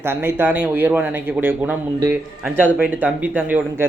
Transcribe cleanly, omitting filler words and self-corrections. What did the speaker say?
தன்னைத்தானே உயர்வாக நினைக்கக்கூடிய குணம் உண்டு. அஞ்சாவது பாயிண்ட், தம்பி தங்கையுடன்.